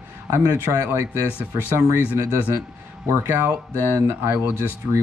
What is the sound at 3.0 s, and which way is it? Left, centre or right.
Speech, right.